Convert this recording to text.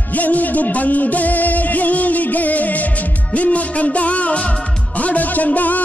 ಎಂದು ಬಂದೆ ಇಲ್ಲಿಗೆ ನಿಮ್ಮ ಕಂದ ಆಡೋ ಚಂದ.